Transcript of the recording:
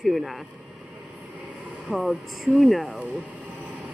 Tuna called Tuno.